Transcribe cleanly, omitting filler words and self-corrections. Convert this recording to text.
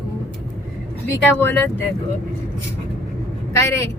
मी काय बोलत नाही गो. काय रे?